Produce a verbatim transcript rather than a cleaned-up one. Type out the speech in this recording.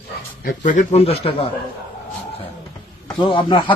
এক প্যাকেট পঞ্চাশ টাকা। আচ্ছা, তো আপনার।